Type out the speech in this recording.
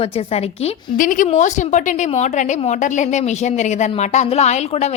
వచ్చేసరికి దీనికి most important ఈ మోటార్ అండి. మోటార్ లేదే మిషన్ తిరిగదనమాట. అందులో ఆయిల్ కూడా.